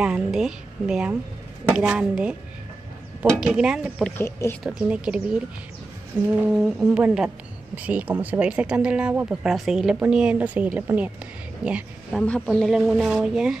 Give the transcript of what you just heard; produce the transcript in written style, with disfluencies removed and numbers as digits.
Grande, vean, grande. ¿Por qué grande? Porque esto tiene que hervir un buen rato. Sí, como se va a ir secando el agua, pues para seguirle poniendo, seguirle poniendo. Ya, vamos a ponerlo en una olla.